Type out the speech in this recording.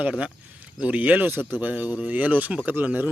காடு தான். இது ஒரு 7 வருஷம் பக்கத்தில் நெருங்கின.